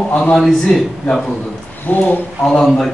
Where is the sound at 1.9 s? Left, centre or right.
Left.